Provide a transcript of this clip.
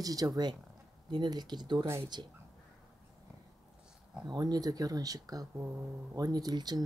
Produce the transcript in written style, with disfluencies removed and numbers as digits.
짖어 왜? 니네들끼리 놀아야지. 언니도 결혼식 가고 언니도 일찍.